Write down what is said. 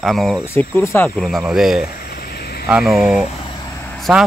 セックルサークルなので、サー